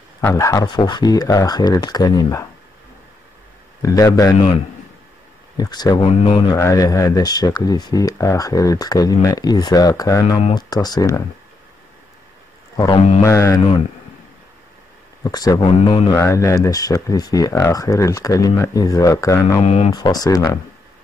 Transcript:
الحرف في آخر الكلمة. لبن، يكتب النون على هذا الشكل في آخر الكلمة إذا كان متصلا. رمان، يكتب النون على هذا الشكل في آخر الكلمة إذا كان منفصلا.